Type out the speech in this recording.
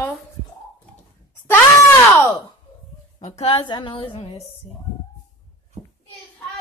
Stop! My closet, I know it's messy.